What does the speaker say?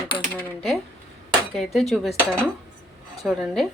అనుకుంటున్నానంటే మీకైతే చూపిస్తాను చూడండి.